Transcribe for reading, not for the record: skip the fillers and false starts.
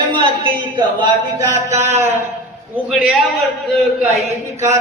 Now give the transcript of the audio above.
मध्ये कवा बी जाता, उघड्यावर काही बी.